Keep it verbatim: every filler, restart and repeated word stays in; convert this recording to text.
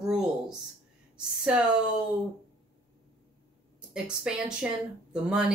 Rules. So expansion, the money.